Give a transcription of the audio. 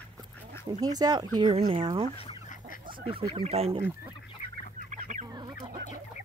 And he's out here now. See if we can find him.